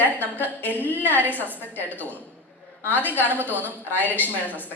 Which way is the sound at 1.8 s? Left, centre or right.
Left.